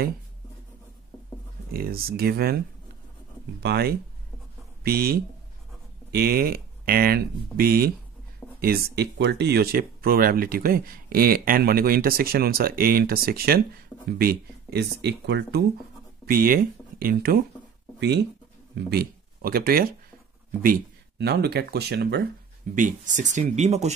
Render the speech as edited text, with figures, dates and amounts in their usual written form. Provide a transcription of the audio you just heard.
Is given by P A and B is equal to, यो चाहिँ प्रोबेबिलिटीको है, A and भनेको intersection हुन्छ, A intersection B is equal to PA into PB. Okay, to here B. Now look at question number B, 16B मा।